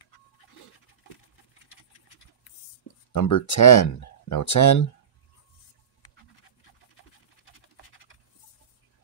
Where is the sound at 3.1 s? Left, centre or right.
Left.